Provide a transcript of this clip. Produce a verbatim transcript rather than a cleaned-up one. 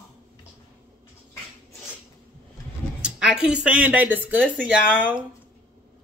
I keep saying they disgusting, y'all.